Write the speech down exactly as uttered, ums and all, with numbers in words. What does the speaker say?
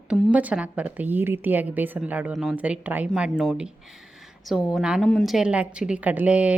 ತುಂಬ ಚೆನ್ನಾಗಿ ಬರುತ್ತೆ ಈ ರೀತಿಯಾಗಿ ಬೇಸನ್ ಲಾಡುವನ್ನು ಒಂದ್ಸರಿ ಟ್ರೈ ಮಾಡಿ ನೋಡಿ. ಸೊ ನಾನು ಮುಂಚೆ ಎಲ್ಲ ಆ್ಯಕ್ಚುಲಿ ಕಡಲೆ.